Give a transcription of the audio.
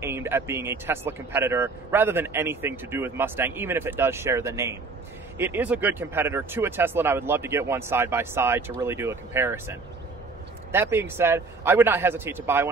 Aimed at being a Tesla competitor rather than anything to do with Mustang, even if it does share the name. It is a good competitor to a Tesla, and I would love to get one side by side to really do a comparison. That being said, I would not hesitate to buy one.